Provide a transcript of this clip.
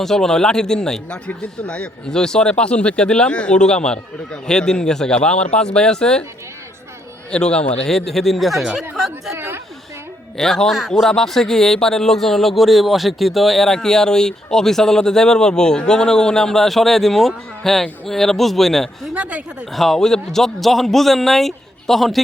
চলবো না, ওই লাঠির দিন নাই। লাঠির দিন তো নাই এখন। যে ওই চরে পাঁচুন ফেঁকা দিলাম, ওডুক আমার, হে দিন গেছে গা। বা আমার পাঁচ ভাই আছে, এডুক আমার, হে দিন গেছে গা। এখন ওরা ভাবছে কি এই পারের লোকজন হলো গরিব অশিক্ষিত, এরা কি আর ওই অফিস আদালতে যাইবার পারবো? গোপনে গোপনে আমরা সরিয়ে দিমু, হ্যাঁ এরা বুঝবোই না। হ্যাঁ, ওই যে যখন বুঝেন নাই তখন ঠিক।